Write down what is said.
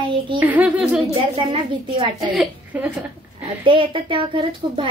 नाहीये की विद्यार्थ्यांना भीती वाटावी. ते येतात तेव्हा खरंच खूप भारी.